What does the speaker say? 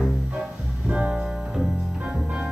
(no speech)